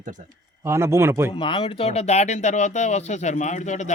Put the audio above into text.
Sir. అన్న భూమన పోయి. మామిడి తోట దాటిన తర్వాత వస్తుంది సార్. మామిడి తోట.